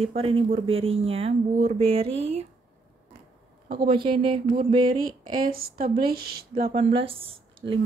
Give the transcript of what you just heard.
Zipper ini Burberry-nya, Burberry, aku bacain deh, Burberry Established 1850.